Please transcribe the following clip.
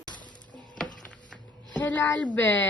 Helal be.